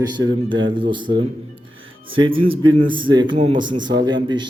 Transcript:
Kardeşlerim, değerli dostlarım, sevdiğiniz birinin size yakın olmasını sağlayan bir